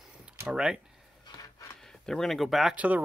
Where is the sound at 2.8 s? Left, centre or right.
Right.